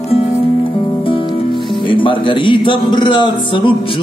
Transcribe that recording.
E Margarita 'mbrazza nu.